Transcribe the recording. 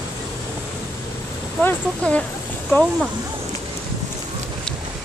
Where the fucking go, man?